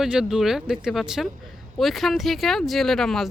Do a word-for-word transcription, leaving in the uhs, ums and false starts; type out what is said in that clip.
ওই যে দূরে দেখতে পাচ্ছেন, ওইখান থেকে জেলেরা মাছ।